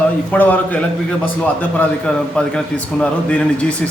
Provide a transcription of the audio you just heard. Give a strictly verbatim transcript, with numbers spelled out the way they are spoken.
ఇప్పటి వరకు ఎలక్ట్రికల్ బస్సులు అద్దె ప్రాతిపదికన తీసుకున్నారు. దీనిని జీసీ.